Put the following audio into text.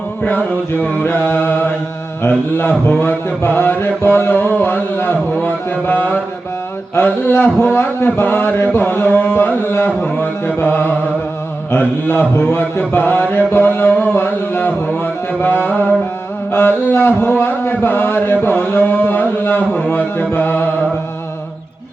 প্রাণ জোড়াই। আল্লাহু আকবার বলো, আল্লাহু আকবার, আল্লাহু আকবার বলো, আল্লাহু আকবার, আল্লাহু আকবার বলো, আল্লাহু আকবার, আল্লাহু আকবার বলো, আল্লাহু আকবার।